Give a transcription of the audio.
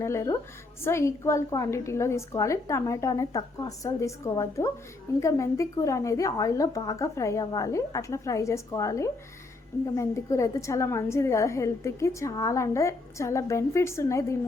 తినలేరు. So equal క్వాంటిటీలో తీసుకోవాలి. టమాటో అనేది తక్కువ అస్సలు తీసుకోవద్దు. ఇంకా మెంతి కూర అనేది ఆయిల్లో బాగా ఫ్రై అవ్వాలి, అట్లా ఫ్రై చేసుకోవాలి. ఇంకా మెంతి కూర అయితే చాలా మంచిది కదా హెల్త్కి, చాలా అంటే చాలా బెనిఫిట్స్ ఉన్నాయి దీని.